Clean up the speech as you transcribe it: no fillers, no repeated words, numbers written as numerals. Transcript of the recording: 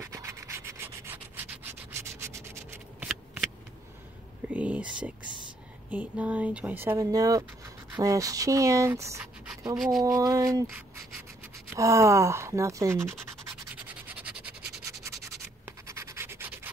3, 6, 8, 9, 27. Nope. Last chance. Come on. Ah, nothing.